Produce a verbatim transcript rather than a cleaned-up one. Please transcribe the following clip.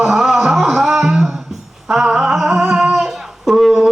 ஆ, ஓ.